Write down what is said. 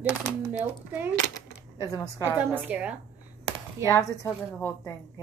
This milk thing. It's a mascara. It's a mascara. You have to tell them the whole thing.